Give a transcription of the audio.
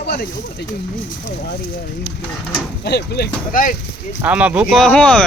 આમાં ભૂકો શું આવે?